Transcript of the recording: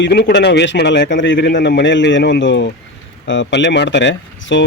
ಇದನ್ನು ಕೂಡ ನಾವು ವೇಸ್ಟ್ ಮಾಡಲ್ಲ, ಯಾಕಂದರೆ ಇದರಿಂದ ನಮ್ಮ ಮನೆಯಲ್ಲಿ ಏನೋ ಒಂದು ಪಲ್ಯ ಮಾಡ್ತಾರೆ. ಸೊ.